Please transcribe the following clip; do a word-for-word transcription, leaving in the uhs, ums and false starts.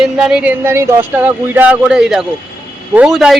পেনদানি টেনদানি দশ টাকা কুড়ি টাকা করে। এই দেখো, বহু।